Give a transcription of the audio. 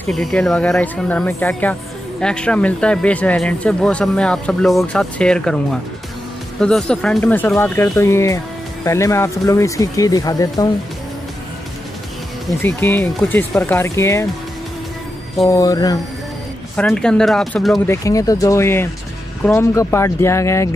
इसकी डिटेल वगैरह, इसके अंदर हमें क्या क्या एक्स्ट्रा मिलता है बेस वेरिएंट से, वो सब मैं आप सब लोगों के साथ शेयर करूँगा। तो दोस्तों फ्रंट में शुरुआत करें तो ये पहले मैं आप सब लोगों को इसकी की दिखा देता हूँ। इसकी की कुछ इस प्रकार की है और फ्रंट के अंदर आप सब लोग देखेंगे तो जो ये क्रोम का पार्ट दिया गया है।